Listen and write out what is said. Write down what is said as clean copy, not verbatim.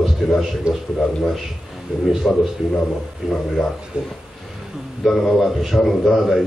Naše, gospodaru naš, jer mi slabosti imamo jako puno. Da nam Allah dželle da.